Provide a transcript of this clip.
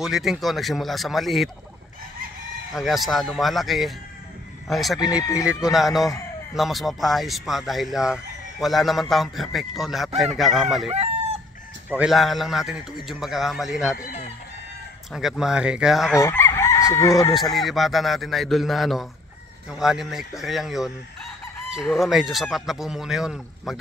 Ulitin ko, nagsimula sa maliit hanggang sa lumalaki, hanggang sa pinipilit ko na ano, na mas mapaayos pa dahil wala naman taong perpekto, lahat tayo nagkakamali. So kailangan lang natin ituwid yung pagkakamali natin hanggat maaari. Kaya ako, siguro dun sa lilipatan natin na idol na ano, yung 6 na hektaryang yon, siguro medyo sapat na po muna yun.